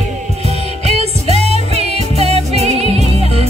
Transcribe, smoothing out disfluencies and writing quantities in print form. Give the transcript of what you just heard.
Is very, very.